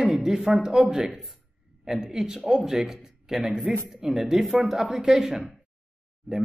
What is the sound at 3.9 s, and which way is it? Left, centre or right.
Speech, centre.